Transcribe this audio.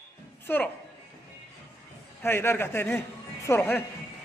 بسرعة. هاي ارجع تاني اهي بسرعة اهي.